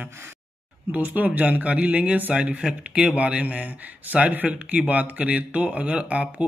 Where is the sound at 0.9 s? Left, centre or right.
Right.